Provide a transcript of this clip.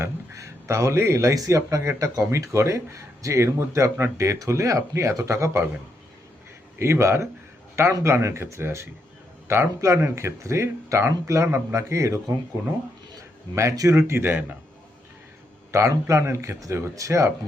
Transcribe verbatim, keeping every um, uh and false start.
তাহলে এলআইসি আপনাকে একটা কমিট করে যে এর মধ্যে আপনার ডেথ হলে আপনি এত টাকা পাবেন। এইবার টার্ম প্ল্যানের ক্ষেত্রে আসি। টার্ম প্ল্যানের ক্ষেত্রে টার্ম প্ল্যান আপনাকে এরকম কোনো ম্যাচুরিটি দেয় না। টার্ম প্ল্যানের ক্ষেত্রে হচ্ছে আপনি।